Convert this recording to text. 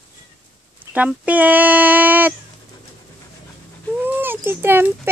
Trumpet! Iti trumpet.